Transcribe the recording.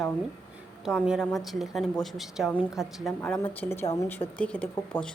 Chowmein. তো আমি আর আমার ছেলে এখানে বসে বসে চাউমিন খাচ্ছিলাম। আর আমার ছেলে চাউমিন সত্যিই খেতে খুব পছন্দ।